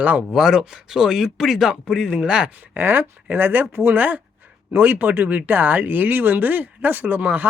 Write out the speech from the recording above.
வரும். ஸோ இப்படி தான், புரியுதுங்களா? என்னது, பூனை நோய்பட்டு விட்டால் எலி வந்து என்ன சொல்லுமா?